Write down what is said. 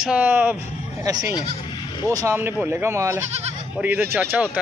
सब ऐसे ही हैं। वो सामने भोले का माल है और इधर चाचा होता है।